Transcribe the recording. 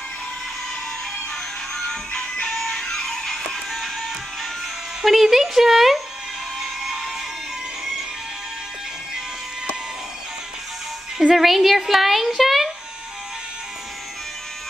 What do you think, Sean? Is a reindeer flying, Sean?